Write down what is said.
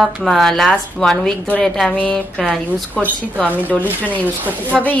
Last 1 week ধরে এটা আমি ইউজ করছি। তো আমি ডলুর জন্য ইউজ করছি। এভাবে।